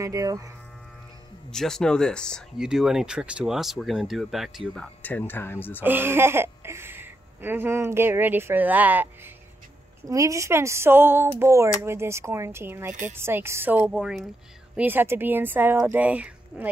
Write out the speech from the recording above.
Do. Just know this, you do any tricks to us, we're going to do it back to you about 10 times as hard. Get ready for that. We've just been so bored with this quarantine. It's so boring. We just have to be inside all day.